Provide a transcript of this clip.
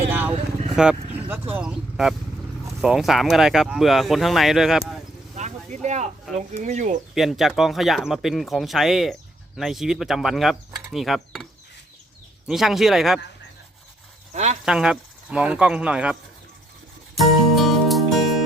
ดาว ครับ สักสอง ครับ สองสามก็ได้ครับ เบื่อคนข้างในด้วยครับ ร้านเขาปิดแล้ว ลงกึ่งไม่อยู่ เปลี่ยนจากกองขยะมาเป็นของใช้ในชีวิตประจำวันครับ นี่ครับ นี่ช่างชื่ออะไรครับ ฮะ ช่างครับ มองกล้องหน่อยครับ